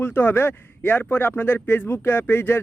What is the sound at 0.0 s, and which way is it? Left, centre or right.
Speech, left.